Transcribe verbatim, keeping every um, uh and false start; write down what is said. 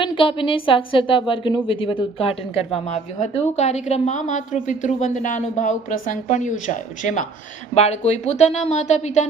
કાપીને સાક્ષરતા વર્ગનું વિધિવત ઉદ્ઘાટન કરવામાં આવ્યું હતું. કાર્યક્રમમાં માતૃ પિતૃ વંદનાનો ભાવુક પ્રસંગ પણ યોજાયો, જેમાં બાળકોએ પોતાના માતા પિતા.